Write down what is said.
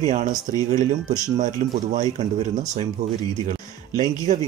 ഇവയാണ് സ്ത്രീകളിലും പുരുഷന്മാരിലും പൊതുവായി കണ്ടുവരുന്ന സ്വയംഭോഗ രീതികൾ. ലൈംഗിക